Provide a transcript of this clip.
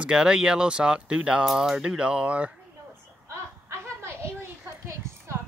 Got a yellow sock, doo-dar, doo-dar. I have my alien cupcake sock.